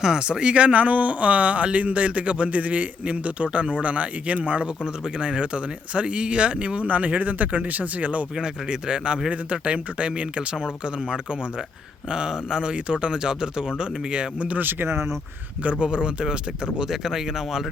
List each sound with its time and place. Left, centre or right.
0.0 s speech: centre
4.8 s speech: centre; by 8.3 s right
8.4 s speech: right
14.6 s speech: right
15.8 s speech: right
16.7 s speech: centre